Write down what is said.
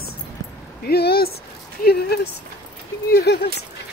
Yes, yes, yes.